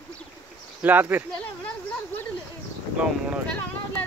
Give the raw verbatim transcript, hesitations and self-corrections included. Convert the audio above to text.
ले हाथ फिर। लो मोणो।